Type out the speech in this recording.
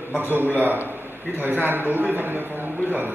Mặc dù là cái thời gian đối với văn phong bây giờ.